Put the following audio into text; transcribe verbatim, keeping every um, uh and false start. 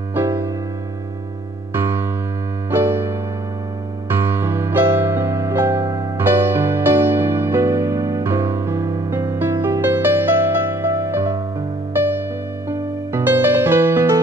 (no speech)